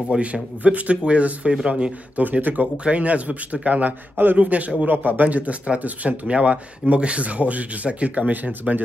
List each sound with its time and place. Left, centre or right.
0.2 s speech: right
2.2 s speech: right
4.8 s speech: right
8.3 s speech: right